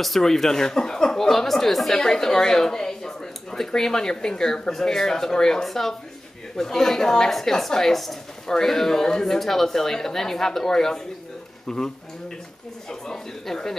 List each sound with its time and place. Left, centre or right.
0.0 s a woman's voice: centre
13.0 s speech: centre